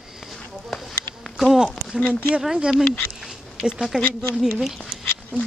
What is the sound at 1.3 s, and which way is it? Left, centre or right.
Insect, centre.